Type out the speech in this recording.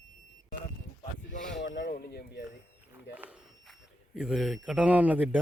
10 solar ஓடினாலும் ஒன்றும் செய்ய முடியாது இங்கே. இது கடனா நதி.